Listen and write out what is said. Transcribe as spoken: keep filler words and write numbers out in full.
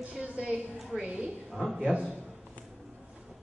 Which is a three. Uh-huh, yes?